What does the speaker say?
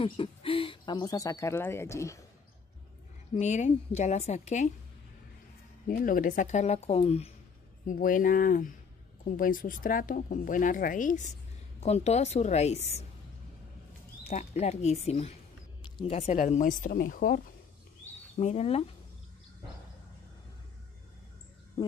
Vamos a sacarla de allí. Miren, ya la saqué. Miren, logré sacarla con buen sustrato, con buena raíz, con toda su raíz. Está larguísima. Ya se las muestro mejor. Mírenla.